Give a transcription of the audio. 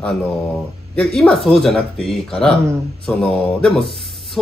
いや、今そうじゃなくていいから、でもそ